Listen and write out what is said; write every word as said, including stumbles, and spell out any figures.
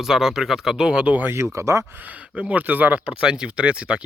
Зараз, наприклад, така довга-довга гілка, да? Ви можете зараз процентів тридцять так.